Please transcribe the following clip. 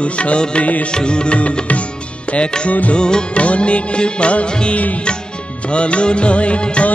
সবে শুরু, এখনো অনেক বাকি, ভালো নয়।